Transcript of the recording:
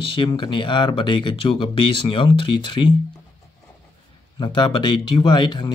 Shim kane ar ba dei kajuh ka base ngi ong 3 3. Nangta ba dei divide hangne.